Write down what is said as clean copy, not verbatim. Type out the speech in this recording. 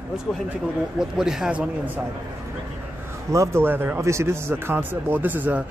Let's go ahead and take a look at what it has on the inside. Love the leather. Obviously, this is a concept. Well, this is a